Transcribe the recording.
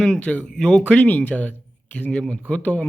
요 그림이 이제 개성되면 그것도.